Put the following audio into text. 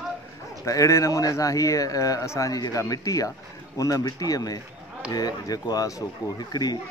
ته اهڙي نموني سان هيء اسان جي جيڪا مٽي آ، ان مٽيء ۾ جيڪو آ سو ڪو هڪڙي.